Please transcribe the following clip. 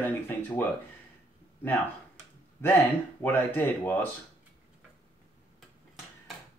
Anything to work. Now, then what I did was